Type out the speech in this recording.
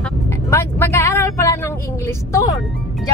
Mag-aaral pala ng English to.